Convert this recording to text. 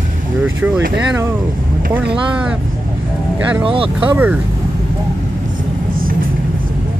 Yours truly, Dano, reporting live. Got it all covered.